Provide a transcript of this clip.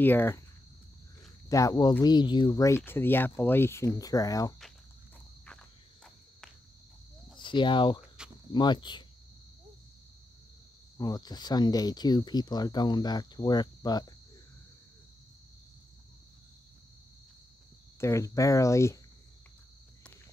Here that will lead you right to the Appalachian Trail. See how much, well, it's a Sunday too, people are going back to work, but there's barely